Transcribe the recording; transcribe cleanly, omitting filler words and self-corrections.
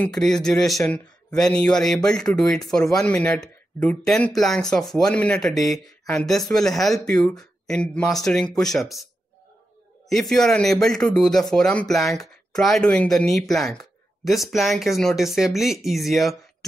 Increase duration when you are able to do it for 1 minute. Do 10 planks of 1 minute a day, and this will help you in mastering push-ups. If you are unable to do the forearm plank, try doing the knee plank. This plank is noticeably easier.